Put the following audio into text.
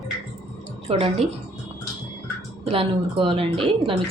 చూడండి, ఇలా నూరుకోవాలండి. ఇలా.